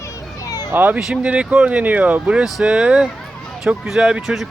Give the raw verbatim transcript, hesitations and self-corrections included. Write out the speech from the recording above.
Abi şimdi rekor deniyor. Burası çok güzel bir çocuk.